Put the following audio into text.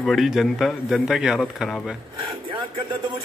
बड़ी जनता की हालत ख़राब है।